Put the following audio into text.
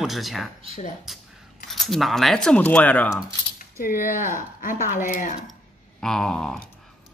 不值钱。是的。哪来这么多呀？这？这是俺爸来。哦。